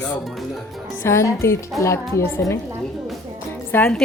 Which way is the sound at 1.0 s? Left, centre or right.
Left.